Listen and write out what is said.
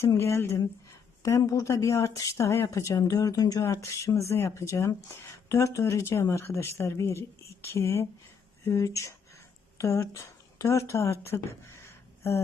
Geldim. Ben burada bir artış daha yapacağım. Dördüncü artışımızı yapacağım. 4 öreceğim arkadaşlar. 1, 2, 3, 4. 4 artıp.